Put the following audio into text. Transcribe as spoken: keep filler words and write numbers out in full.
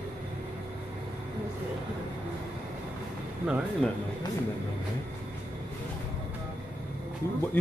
No, ain't nothing. No, ain't nothing over here. You, what, you